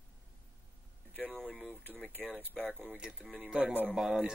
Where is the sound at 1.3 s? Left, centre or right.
Centre.